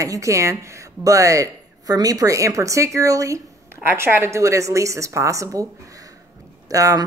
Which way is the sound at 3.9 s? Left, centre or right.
Right.